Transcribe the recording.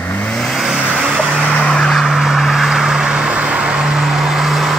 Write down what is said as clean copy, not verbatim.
(no speech)